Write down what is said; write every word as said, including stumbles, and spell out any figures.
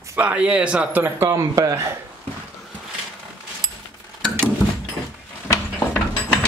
Vähän jeesaa tonne kampeen.